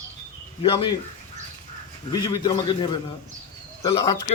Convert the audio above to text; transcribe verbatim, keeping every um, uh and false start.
যে আমি বিজেপিতে আমাকে নেবে না, তাহলে আজকে।